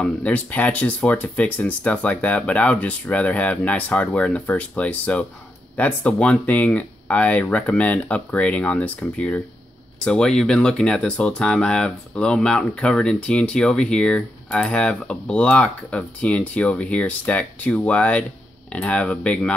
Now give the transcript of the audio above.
There's patches for it to fix and stuff like that, but I would just rather have nice hardware in the first place. So that's the one thing I recommend upgrading on this computer. So what you've been looking at this whole time, I have a little mountain covered in TNT over here. I have a block of TNT over here stacked too wide, and I have a big mountain.